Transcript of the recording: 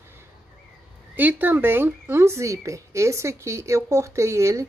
E também um zíper. Esse aqui eu cortei ele.